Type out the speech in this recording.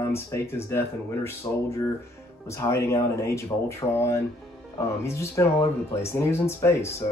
Faked his death in Winter Soldier, was hiding out in Age of Ultron. He's just been all over the place. And then he was in space, so.